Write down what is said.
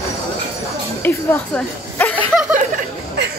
Even wachten.